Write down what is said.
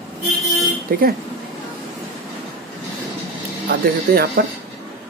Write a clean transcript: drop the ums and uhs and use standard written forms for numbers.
ठीक है, आप देख सकते हैं यहाँ पर।